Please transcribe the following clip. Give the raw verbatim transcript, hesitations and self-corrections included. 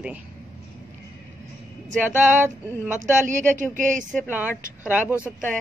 दें। ज़्यादा मत डालिएगा क्योंकि इससे प्लांट ख़राब हो सकता है।